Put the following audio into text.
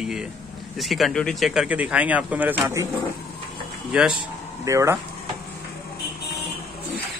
गई है। इसकी कंटिन्यूटी चेक करके दिखाएंगे आपको मेरे साथी यश देवड़ा।